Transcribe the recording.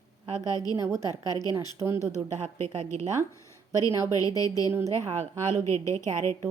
ಹಾಗಾಗಿ ನಾವು ತರಕಾರಿಗೆ ಅಷ್ಟೊಂದು ದುಡ್ಡು ಹಾಕಬೇಕಾಗಿಲ್ಲ. ಬರೀ ನಾವು ಬೆಳೀದೇ ಇದ್ದೇನು ಅಂದರೆ ಆಲೂಗೆಡ್ಡೆ, ಕ್ಯಾರೆಟು.